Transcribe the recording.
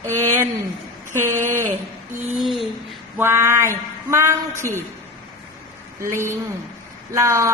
N K E Y monkey ลิง ลอ